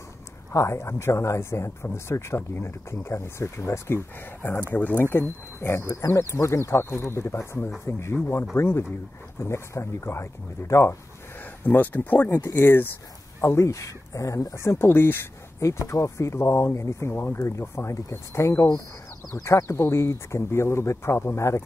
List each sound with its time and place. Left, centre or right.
0.5 s speech: left
11.6 s speech: left
15.6 s speech: left